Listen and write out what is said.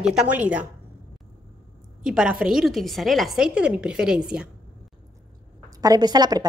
Galleta molida. Y para freír utilizaré el aceite de mi preferencia. Para empezar la preparación.